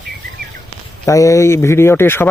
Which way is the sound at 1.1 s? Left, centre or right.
Left.